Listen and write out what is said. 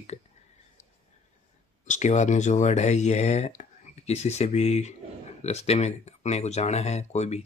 उसके बाद में जो वर्ड है यह है, किसी से भी रास्ते में अपने को जाना है, कोई भी।